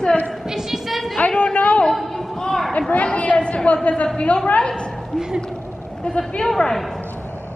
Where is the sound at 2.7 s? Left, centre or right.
Left.